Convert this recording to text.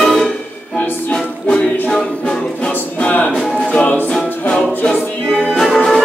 This equation, girl plus man, doesn't help just you.